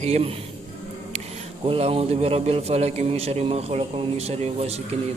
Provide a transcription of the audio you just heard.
Qul a'udzu birabbil falaq min syarri ma khalaq wa min syarri ghasiqin.